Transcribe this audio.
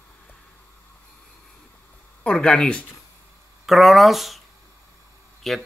Organist Kronos και.